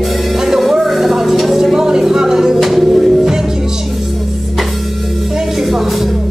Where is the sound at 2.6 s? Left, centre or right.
Centre.